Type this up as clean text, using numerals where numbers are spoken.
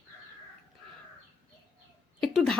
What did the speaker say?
একটু।